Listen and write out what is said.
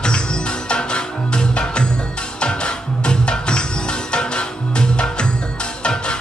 (no speech)